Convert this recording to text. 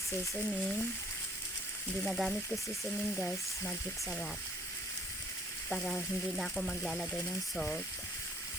Seasoning. Ginagamit ko seasoning, guys, Magic Sarap. Para hindi na ako maglalagay ng salt.